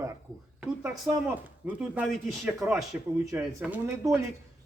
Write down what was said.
Тут так само, ну тут навіть іще краще виходить. Ну, недолік.